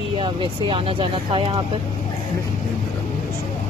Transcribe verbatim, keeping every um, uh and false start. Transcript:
या वैसे आना जाना था यहाँ पर? नहीं, नहीं, मेरा नहीं।